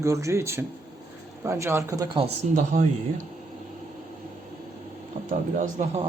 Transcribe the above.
Göreceği için bence arkada kalsın daha iyi. Hatta biraz daha.